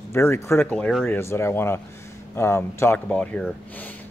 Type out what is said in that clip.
Very critical areas that I want to talk about here.